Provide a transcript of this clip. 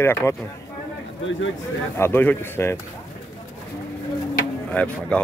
A quanto? 2.800. A 2.800. Aí, pessoal,